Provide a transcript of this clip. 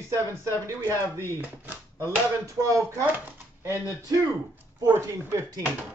770, we have the 11-12 Cup and the 2 14-15.